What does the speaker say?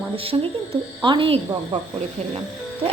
তোমাদের সঙ্গে কিন্তু অনেক বক বক করে ফেললাম। তো।